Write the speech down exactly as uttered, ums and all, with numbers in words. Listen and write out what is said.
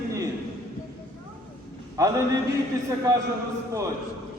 Але не бійтеся, каже Господь.